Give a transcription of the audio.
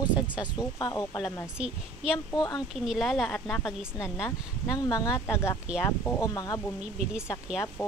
Usad sa suka o kalamansi. Yan po ang kinilala at nakagisnan na ng mga taga Quiapo o mga bumibili sa Quiapo.